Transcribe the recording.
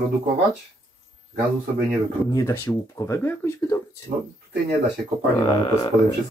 Produkować, gazu sobie nie wyprodukuje. Nie da się łupkowego jakoś wydobyć? No tutaj nie da się, kopalnie mamy pod spodem wszystko.